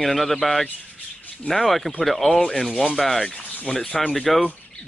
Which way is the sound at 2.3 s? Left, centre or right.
Left.